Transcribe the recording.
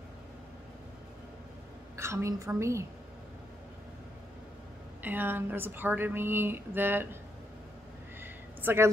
coming from me. And there's a part of me that it's like I